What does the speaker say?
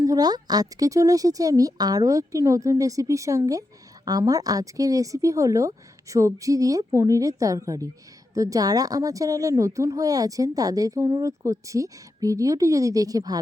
বন্ধুরা, আজকে চলে এসেছি আমি আরও একটি নতুন রেসিপির সঙ্গে। আমার আজকের রেসিপি হলো সবজি দিয়ে পনিরের তরকারি। তো যারা আমার চ্যানেলে নতুন হয়ে আছেন তাদেরকে অনুরোধ করছি, ভিডিওটি যদি দেখে ভালো